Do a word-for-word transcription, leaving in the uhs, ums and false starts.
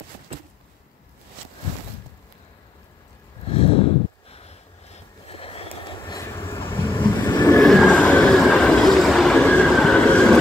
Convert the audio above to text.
(no speech)